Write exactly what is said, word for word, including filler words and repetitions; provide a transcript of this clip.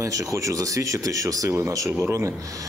Менше хочу засвідчити, що сили нашої оборони.